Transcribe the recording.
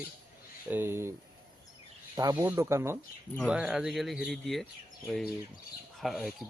এই টাবৰ দোকানত বা আজিকালি হেৰি দিয়ে, এই কি।